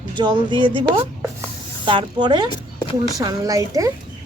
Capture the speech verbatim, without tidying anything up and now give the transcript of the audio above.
জল দিয়ে দিব, তারপরে ফুল সানলাইটে।